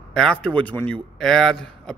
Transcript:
Afterwards, when you add a